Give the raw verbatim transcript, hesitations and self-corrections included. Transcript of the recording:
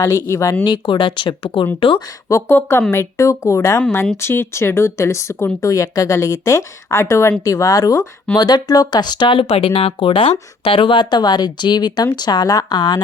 ఇవన్నీ కూడా చెప్పుకుంటూ ఒక్కొక్క మెట్టు కూడా మంచి చెడు తెలుసుకుంటూ ఎక్కగలిగితే అటువంటి వారు మొదట్లో కష్టాలు పడినా కూడా తరువాత వారి జీవితం చాలా ఆనందంగా.